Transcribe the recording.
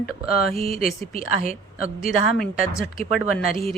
ही recipe आहे. अगदी 10 मिनिटात झटकीपट बनणारी ही.